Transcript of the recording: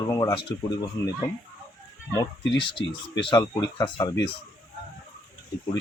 উত্তরবঙ্গ রাষ্ট্রীয় পরিবহন নিগম মোট 30টি স্পেশাল পরীক্ষা সার্ভিস এই।